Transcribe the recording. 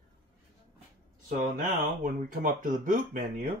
So now when we come up to the boot menu,